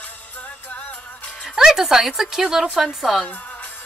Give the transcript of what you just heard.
I like the song. It's a cute little fun song.